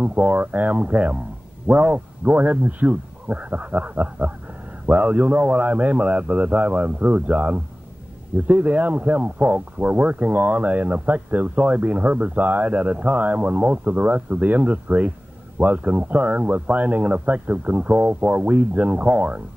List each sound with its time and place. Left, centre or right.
0.0 s speech: right